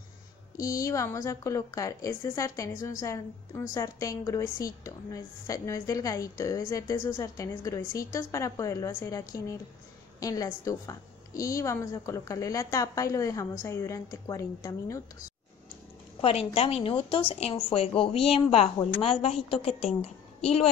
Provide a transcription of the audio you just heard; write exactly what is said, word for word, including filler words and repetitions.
Y vamos a colocar, este sartén es un, un sartén gruesito, no es, no es delgadito, debe ser de esos sartenes gruesitos para poderlo hacer aquí en, el, en la estufa. Y vamos a colocarle la tapa y lo dejamos ahí durante cuarenta minutos. cuarenta minutos en fuego bien bajo, el más bajito que tengan. Y luego